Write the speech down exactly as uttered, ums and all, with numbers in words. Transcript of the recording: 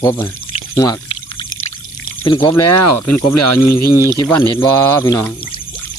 กบอะหวก เป็นกบแล้ว เป็นกบแล้วอายุที่ยี่สิบวันเห็นบ่พี่น้อง